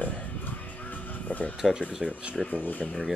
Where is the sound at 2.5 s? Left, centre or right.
Left.